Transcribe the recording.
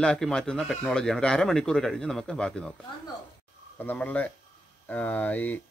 ജെല്ലാക്കി മാറ്റുന്ന ടെക്നോളജിയാണ്. ഒരു അരമണിക്കൂർ കഴിഞ്ഞ് നമുക്ക് ബാക്കി നോക്കാം. അപ്പം നമ്മളുടെ ഈ